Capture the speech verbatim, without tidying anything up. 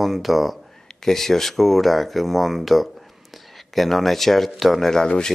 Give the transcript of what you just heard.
Mondo che si oscura, un mondo che non è certo nella luce.